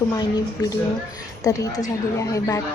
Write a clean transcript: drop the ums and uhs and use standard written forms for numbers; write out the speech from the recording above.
To my new video. तर इथं झालेली आहे बॅट.